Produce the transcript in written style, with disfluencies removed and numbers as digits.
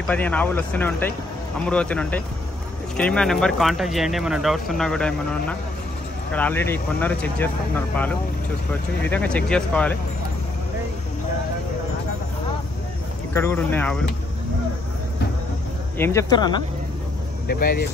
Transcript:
15 ఆవులు వస్తూనే ఉంటాయి, అమ్ముడు పోతూనే ఉంటాయి. స్క్రీన్ మీద నెంబర్ కాంటాక్ట్ చేయండి, ఏమైనా డౌట్స్ ఉన్నా కూడా ఏమైనా ఉన్నా. ఇక్కడ ఆల్రెడీ కొన్నారు, చెక్ చేసుకుంటున్నారు పాలు, చూసుకోవచ్చు. ఈ విధంగా చెక్ చేసుకోవాలి. ఇక్కడ కూడా ఉన్నాయి ఆవులు. ఏం చెప్తారు అన్న? 75.